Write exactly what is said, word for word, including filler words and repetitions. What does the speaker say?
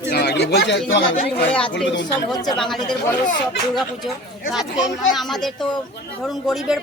বলছে। তিন চার দিন ধরে আজকে উৎসব হচ্ছে, বাঙালিদের বড় উৎসব দুর্গাপুজো। তো আজকে মানে আমাদের তো ধরুন গরিবের।